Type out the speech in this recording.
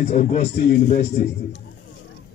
Augustine University.